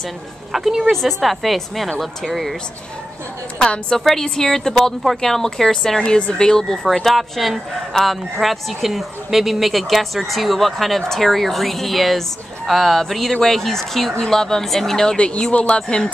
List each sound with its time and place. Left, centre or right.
0.5 s speech: centre
3.5 s speech: centre
6.0 s speech: left
15.1 s speech: centre